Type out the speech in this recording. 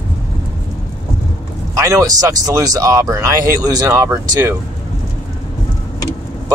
I know it sucks to lose to Auburn. I hate losing to Auburn too.